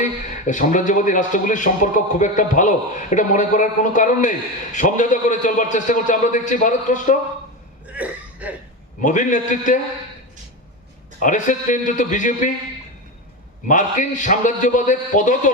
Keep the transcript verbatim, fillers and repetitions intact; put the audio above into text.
সাম্রাজ্যবাদী রাষ্ট্রগুলির সম্পর্ক খুব একটা ভালো, এটা মনে করার কোনো কারণ নেই। সমঝোতা করে চলবার চেষ্টা করছে। আমরা দেখছি ভারত রাষ্ট্র মোদীর নেতৃত্বে, আরএসএস নিয়ন্ত্রিত বিজেপি মার্কিন সাম্রাজ্যবাদের পদতলে।